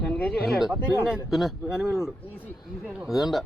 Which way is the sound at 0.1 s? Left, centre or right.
Centre.